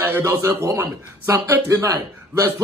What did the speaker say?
Ɛda sɛ kɔ hɔ ma me. Psalm 89 verse.